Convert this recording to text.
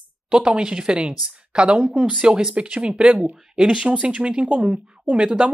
Totalmente diferentes, cada um com seu respectivo emprego, eles tinham um sentimento em comum, o medo da